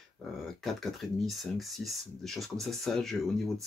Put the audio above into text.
4, 4,5, 5, 6, des choses comme ça. Ça, au niveau de